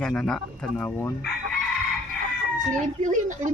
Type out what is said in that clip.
Na tanawon. Silimpyuhin.